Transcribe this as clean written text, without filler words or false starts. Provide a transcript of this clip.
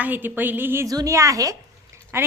आहे ती पहिली, ही जुनी आहे. आणि.